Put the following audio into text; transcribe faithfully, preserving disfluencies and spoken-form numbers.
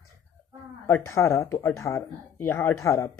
अठारह, तो अठारह यहाँ अठारह।